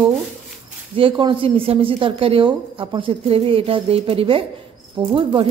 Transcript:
ହଉ, ଯେକୌଣସି ମିଶାମିଶି ତରକାରୀ ହଉ, ଆପଣ ସେଥିରେ ବି ଏଇଟା ଦେଇପାରିବେ, ବହୁତ ବଢ଼ିଆ।